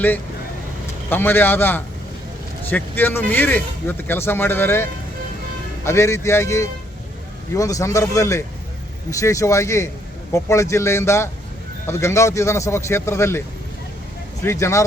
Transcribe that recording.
ತಮ್ಮದೇ ಆದ ಶಕ್ತಿಯನ್ನು ಮೀರಿ ಇವತ್ತು ಕೆಲಸ ಮಾಡಿದ್ದಾರೆ. ಅದೇ ರೀತಿಯಾಗಿ ಈ ಒಂದು ಸಂದರ್ಭದಲ್ಲಿ ವಿಶೇಷವಾಗಿ ಕೊಪ್ಪಳ ಜಿಲ್ಲೆಯಿಂದ, ಅದು ಗಂಗಾವತಿ ವಿಧಾನಸಭಾ ಕ್ಷೇತ್ರದಲ್ಲಿ ಶ್ರೀ ಜನಾರ್ದನ.